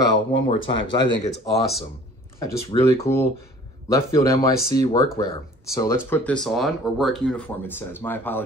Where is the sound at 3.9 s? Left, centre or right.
Centre.